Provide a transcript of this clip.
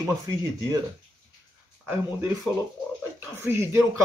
Uma frigideira. Aí o irmão dele falou, pô, mas uma frigideira, um